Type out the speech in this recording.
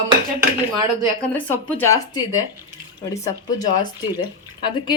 ಮಚ್ಚೆ ಪಿರ್ಲಿ ಮಾಡೋದು, ಯಾಕಂದರೆ ಸೊಪ್ಪು ಜಾಸ್ತಿ ಇದೆ ನೋಡಿ, ಸೊಪ್ಪು ಜಾಸ್ತಿ ಇದೆ. ಅದಕ್ಕೆ.